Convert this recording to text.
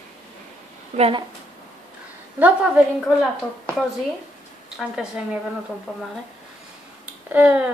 Bene, dopo aver incollato così, anche se mi è venuto un po' male,